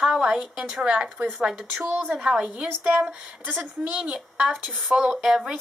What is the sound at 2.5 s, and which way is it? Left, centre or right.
A woman's voice, right.